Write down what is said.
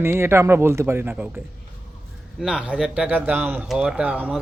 এটা আমরা বলতে পারি না কাউকে। না, 1000 টাকা দাম হওয়াটা আমাদের।